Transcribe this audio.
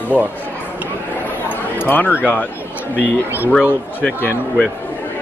Looks. Connor got the grilled chicken with